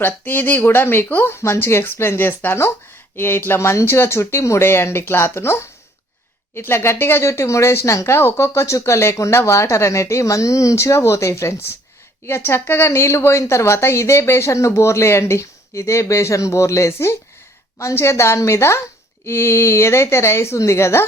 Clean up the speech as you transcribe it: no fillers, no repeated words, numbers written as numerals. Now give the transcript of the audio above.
ప్రతిదీ కూడా మీకు మంచిగా ఎక్స్ప్లెయిన్ చేస్తాను. ఇక ఇట్లా మంచిగా చుట్టి ముడేయండి క్లాత్ను. ఇట్లా గట్టిగా చుట్టి ముడేసినాక ఒక్కొక్క చుక్క లేకుండా వాటర్ అనేటివి మంచిగా పోతాయి ఫ్రెండ్స్. ఇక చక్కగా నీళ్లు పోయిన తర్వాత ఇదే బేషన్ను బోర్లేయండి. ఇదే బేషన్ బోర్లేసి మంచిగా దాని మీద ఈ ఏదైతే రైస్ ఉంది కదా,